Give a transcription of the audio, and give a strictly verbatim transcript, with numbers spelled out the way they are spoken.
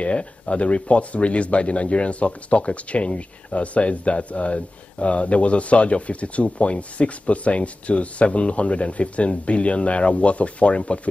Uh, the reports released by the Nigerian Stock, Stock Exchange uh, says that uh, uh, there was a surge of fifty-two point six percent to seven hundred fifteen billion naira worth of foreign portfolio.